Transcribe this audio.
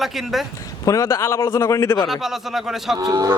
কিনবে। ফোনের মধ্যে আলাপ আলোচনা করে নিতে পারবে। আলাপ আলোচনা করে সব।